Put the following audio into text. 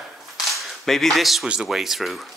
Maybe this was the way through.